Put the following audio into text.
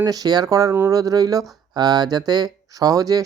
Share করার অনুরোধ রইল, যাতে সহজে।